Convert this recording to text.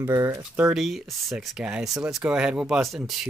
Number 36, guys. So let's go ahead. We'll bust into